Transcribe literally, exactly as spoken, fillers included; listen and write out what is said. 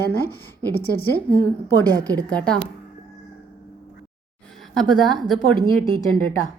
ഒന്ന് ഇടിച്ചിടിച്ച് പൊടിയാക്കി എടുക്കുക കേട്ടോ. അപ്പോൾ ഇതാ ഇത് പൊടിഞ്ഞ് കിട്ടിയിട്ടുണ്ട് കേട്ടോ.